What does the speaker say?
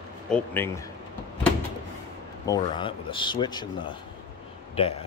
Opening motor on it with a switch in the dash.